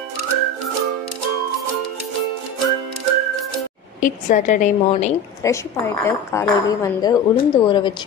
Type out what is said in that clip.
It's Saturday morning. Fresh up ஆகிட்டு காலையிலே வந்து உளுந்து ஊற வச்சு.